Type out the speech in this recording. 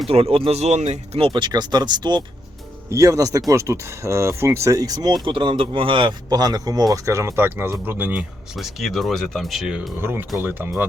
Контроль однозонний, кнопочка старт-стоп. Є в нас також тут функція X-Mode, котра нам допомагає в поганих умовах, скажімо так, на забрудненій слизькій дорозі там, чи ґрунт, коли там вона.